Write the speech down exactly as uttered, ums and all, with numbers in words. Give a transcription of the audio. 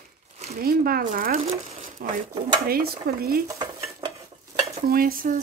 Bem embalado. Ó, eu comprei, escolhi com essas.